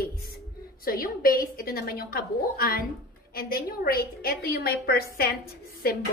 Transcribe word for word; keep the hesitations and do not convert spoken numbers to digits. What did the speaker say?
So, yung base, ito naman yung kabuuan. And then yung rate, ito yung may percent symbol.